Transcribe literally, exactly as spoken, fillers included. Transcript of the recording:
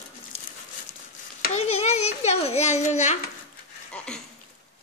เขากินแค่นิดเดียวเหมือนกันดูนะ